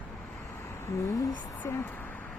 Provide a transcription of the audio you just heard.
Місце.